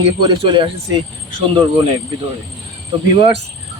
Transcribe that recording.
পরে চলে এসেছি সুন্দরবনের ভিতরে। তো ভিউয়ার্স,